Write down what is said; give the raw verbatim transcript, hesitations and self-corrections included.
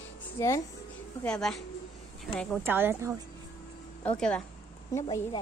Đến. Ok bạn, này con trò lên thôi. Ok bạn, núp ở dưới đây.